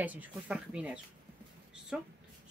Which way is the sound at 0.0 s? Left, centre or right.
Centre.